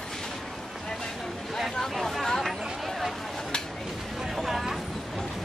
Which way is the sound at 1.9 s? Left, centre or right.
Centre.